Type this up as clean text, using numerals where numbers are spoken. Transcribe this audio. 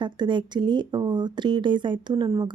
ಆಗ್ತಿದೆ. Actually 3 days ಆಯಿತು ನನ್ನ ಮಗ.